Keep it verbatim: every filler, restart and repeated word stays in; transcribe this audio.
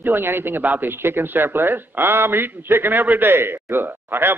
Doing anything about this chicken surplus? I'm eating chicken every day. Good. I have.